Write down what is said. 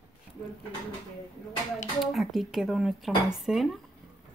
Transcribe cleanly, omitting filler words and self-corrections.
Aquí quedó nuestra maicena.